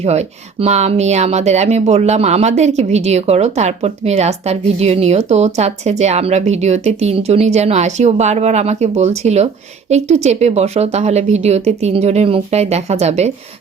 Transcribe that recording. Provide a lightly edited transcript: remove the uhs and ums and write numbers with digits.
হয়। মা মেয়ে আমাদের, আমি বললাম আমাদেরকে ভিডিও করো, তারপর তুমি রাস্তার ভিডিও নিও। তো ও চাচ্ছে যে আমরা ভিডিওতে তিনজনই যেন আসি। ও বারবার আমাকে বলছিল একটু চেপে বসো, তাহলে ভিডিওতে তিনজনের মুখটাই দেখা যাবে।